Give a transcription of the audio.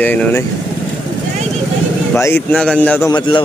इन्होंने भाई, इतना गंदा तो मतलब।